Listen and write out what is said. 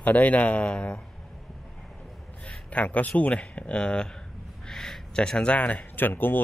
Ở đây là thảm cao su này, trải sàn da này, chuẩn combo.